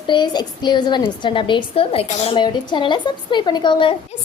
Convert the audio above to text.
Exclusive and instant அப்டேட்ஸ்க்கு மறக்காம நம்ம YouTube சேனலை சப்ஸ்கிரைப் பண்ணிக்கோங்க.